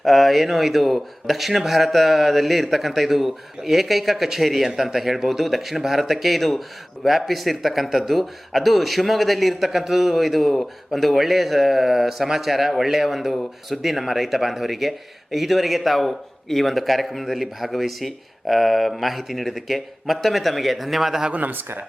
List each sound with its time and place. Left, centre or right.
0.0 s speech: centre
21.3 s speech: right